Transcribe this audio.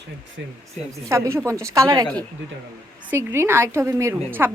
Same. 2650, colour একই। দুইটা colour. Sea green, আরেকটা হবে মেরুন।